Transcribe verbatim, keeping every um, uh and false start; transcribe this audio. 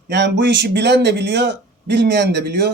Yani bu işi bilen de biliyor, bilmeyen de biliyor.